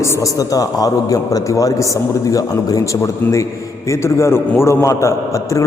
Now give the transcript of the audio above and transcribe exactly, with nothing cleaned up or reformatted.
స్వస్థత, ఆరోగ్యం ప్రతి వారికి సమృద్ధిగా అనుగ్రహించబడుతుంది. పేతురు గారు మూడో మాట పత్రిక.